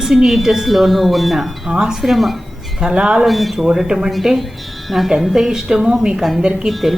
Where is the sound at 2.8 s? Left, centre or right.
Right.